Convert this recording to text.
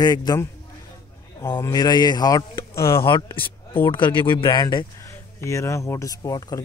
एकदम। और मेरा ये हॉट स्पॉट करके कोई ब्रांड है, ये रहा हॉट स्पॉट करके।